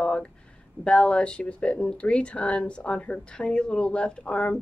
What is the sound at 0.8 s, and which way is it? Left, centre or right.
Speech, centre.